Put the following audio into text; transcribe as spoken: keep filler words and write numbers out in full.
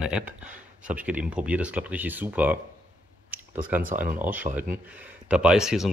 Eine App. Das habe ich gerade eben probiert, das klappt richtig super. Das Ganze ein- und ausschalten. Dabei ist hier so ein